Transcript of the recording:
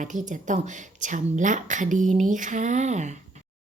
ที่จะต้องชำระคดีนี้ค่ะ